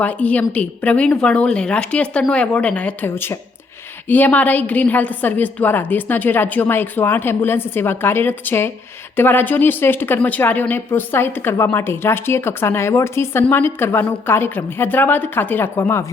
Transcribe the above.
EMT Pravin વણોલને રાષ્ટ્રીય સ્તરનો award એનાયત થયો છે. EMRI green health service દ્વારા દેશના જે રાજ્યોમાં 108 એમ્બ્યુલન્સ સેવા કાર્યરત છે, તેવા રાજ્યોની શ્રેષ્ઠ કર્મચારીઓને પ્રોત્સાહિત કરવા માટે રાષ્ટ્રીય કક્ષાના એવોર્ડથી સન્માનિત કરવાનો કાર્યક્રમ હૈદરાબાદ ખાતે રાખવામાં આવ્યો.